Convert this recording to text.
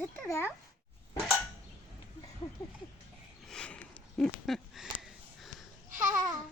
দাও।